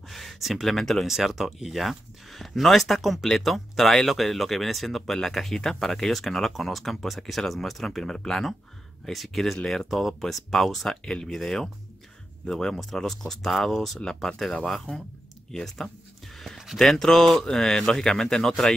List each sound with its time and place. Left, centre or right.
0.1 s speech: centre
11.1 s speech: centre
15.6 s a sound: centre
16.7 s speech: centre